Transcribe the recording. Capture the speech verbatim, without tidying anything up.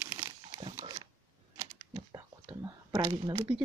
Так, вот так вот она правильно выглядит.